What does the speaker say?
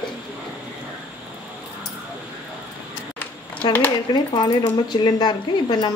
பாருங்க, ஏற்கனவே பாலே ரொம்ப சில்லுன்னு தான் இருக்குது. இப்போ நம்ம